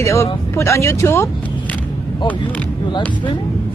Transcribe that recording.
Video put on YouTube. Oh, you live streaming?